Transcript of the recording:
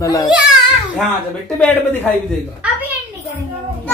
यहाँ आजा बेटे, बेड पे दिखाई भी देगा। अभी एंड नहीं करेंगे।